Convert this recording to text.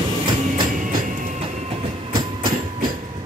(no speech)